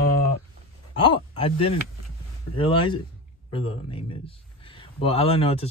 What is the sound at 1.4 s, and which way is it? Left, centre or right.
Speech, centre.